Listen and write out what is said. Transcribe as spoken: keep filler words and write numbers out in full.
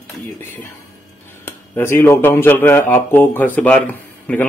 ये देखिए, वैसे ही लॉकडाउन चल रहा है, आपको घर से बाहर निकलना।